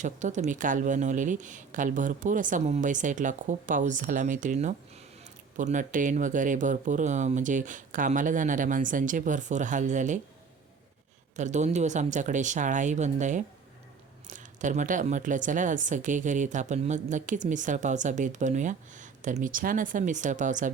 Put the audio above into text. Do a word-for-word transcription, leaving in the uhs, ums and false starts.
शकतो. तर मी काल बनवलेली. काल भरपूर असा मुंबई साईडला खूप पाऊस झाला मैत्रिणींनो. पूर्ण ट्रेन वगैरे भरपूर, म्हणजे कामाला जाणाऱ्या माणसांचे भरपूर हाल झाले. तर दोन दिवस आमच्याकडे शाळाही बंद आहे. तर म्हटलं म्हटलं चला आज सगळे घरी आहेत, आपण मग नक्कीच मिसळपावचा बेत बनवूया. तर मी छान असा मिसळपावचा.